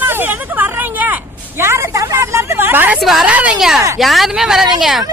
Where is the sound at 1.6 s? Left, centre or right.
Right.